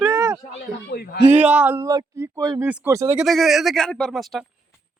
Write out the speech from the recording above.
ইয়া আল্লাহ, কি কই মিস করছে। দেখে দেখে দেখে আরেকবার মাছটা।